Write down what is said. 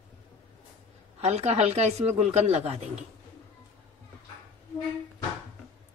हल्का हल्का इसमें गुलकंद लगा देंगे।